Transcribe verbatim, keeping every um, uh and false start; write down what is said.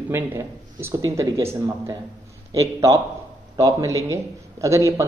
Equipment है, इसको तीन तरीके से मापते हैं। एक टॉप टॉप में लेंगे, अगर ये।